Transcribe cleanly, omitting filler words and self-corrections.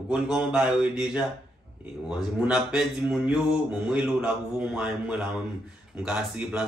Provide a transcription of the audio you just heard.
Ou konn kòman bagay yo ye deja. Moun ap pèdi moun yo, bon m rele w la pou voye yon mwayen mwen la, m ka asire plas.